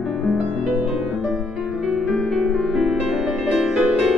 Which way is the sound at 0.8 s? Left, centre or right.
Centre.